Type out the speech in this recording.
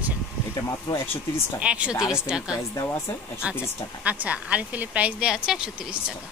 এটা মাত্র 130 টাকা। 130 টাকা। প্রাইস দেওয়া আছে 130 টাকা। আচ্ছা, আরএফএল এর প্রাইস দেওয়া আছে 130 টাকা।